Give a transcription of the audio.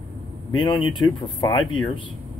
Being on YouTube for 5 years.